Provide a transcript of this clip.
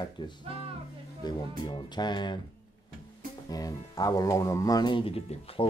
Practice, they won't be on time. And I will loan them money to get their clothes.